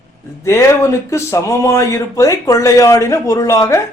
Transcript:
தேவனுக்கு சமமாயிருப்பதை கொள்ளையாடின பொருளாக.